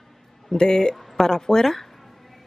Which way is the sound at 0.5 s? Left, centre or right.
Left.